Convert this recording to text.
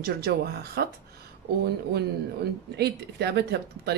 نجر جواها خط ونعيد كتابتها بطريقة.